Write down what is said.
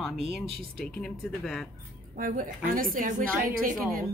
Mommy, and she's taking him to the vet. Honestly, I wish I had taken him.